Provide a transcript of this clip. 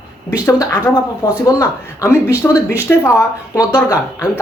20টার মধ্যে 18 পাওয়া পসিবল না। আমি 20টার মধ্যে 20টাই পাওয়া তোমার দরকার। আমি।